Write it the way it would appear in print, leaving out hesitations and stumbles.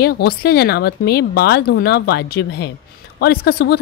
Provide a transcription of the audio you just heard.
गुस्ल जनाबत में बाल धोना वाजिब है और इसका सबूत।